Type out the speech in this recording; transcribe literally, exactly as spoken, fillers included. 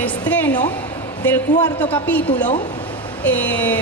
Estreno del cuarto capítulo. Eh,